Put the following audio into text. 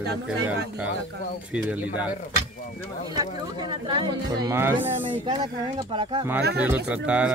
Lo que es lealtad, fidelidad. Por más mal que yo lo tratara.